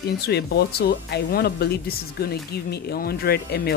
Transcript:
Into a bottle. I want to believe this is going to give me 100 ml.